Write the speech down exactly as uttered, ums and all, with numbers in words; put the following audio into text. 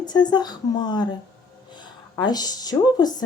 За хмари. А що восени?